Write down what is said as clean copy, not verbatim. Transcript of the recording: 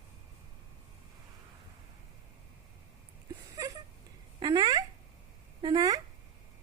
Nana? Nana?